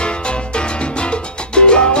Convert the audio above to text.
Mi guagua.